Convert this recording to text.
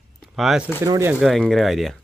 പായസത്തിനോട് ഞങ്ങൾക്ക് ഭയങ്കര കാര്യമാണ്.